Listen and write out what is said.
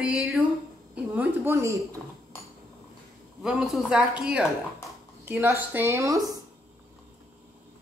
Brilho e muito bonito. Vamos usar aqui, olha, que nós temos.